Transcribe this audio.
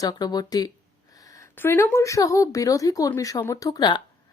চক্রবর্তী। তৃণমূল সহ বিরোধী কর্মী সমর্থকরা।